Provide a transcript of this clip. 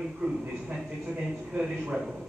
Improved his tactics against Kurdish rebels.